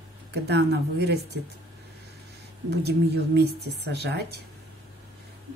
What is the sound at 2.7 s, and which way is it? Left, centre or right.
A woman's voice, right.